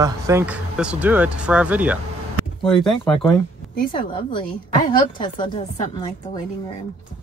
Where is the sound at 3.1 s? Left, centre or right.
Centre.